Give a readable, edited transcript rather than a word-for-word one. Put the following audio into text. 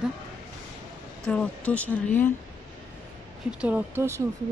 ده 13 ريال، في ب13 وفي.